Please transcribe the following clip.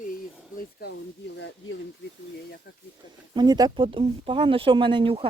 І зблизька он білим квітує, яка квітка красива. Мені так погано, що в мене нюха.